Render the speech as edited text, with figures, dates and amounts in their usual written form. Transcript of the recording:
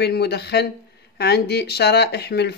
المدخن، عندي شرائح من.